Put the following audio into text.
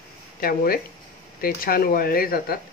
त्यामुळे ते छान वळले जातात.